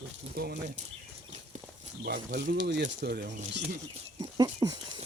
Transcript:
তো মানে বাঘ ভাল্লুকও বেরিয়ে আসতে পারে আমার।